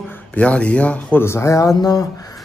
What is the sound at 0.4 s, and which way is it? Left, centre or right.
Speech, left.